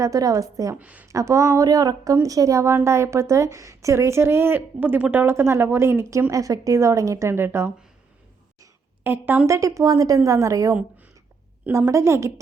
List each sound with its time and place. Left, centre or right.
0.0 s a woman's voice: right
0.8 s a woman's voice: right
1.0 s a woman's voice: right
5.1 s speech: right
6.3 s a woman's voice: right
9.0 s a woman's voice: right
9.5 s a woman's voice: right
11.9 s speech: right